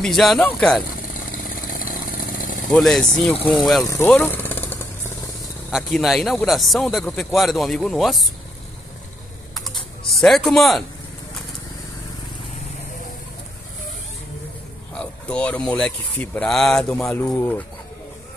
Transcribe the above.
Mijar não, cara? Rolezinho com o El Toro. Aqui na inauguração da agropecuária de um amigo nosso. Certo, mano? O Toro, moleque fibrado, maluco.